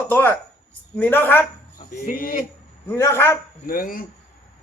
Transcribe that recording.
ตัว นี่เนาะครับ สี่ นี่นะครับ หนึ่ง